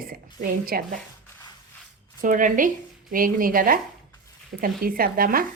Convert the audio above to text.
వేయించేద్దాం. చూడండి వేగినాయి కదా, ఇతను తీసేద్దామా.